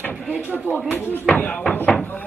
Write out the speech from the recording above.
Гечо то, гечо то.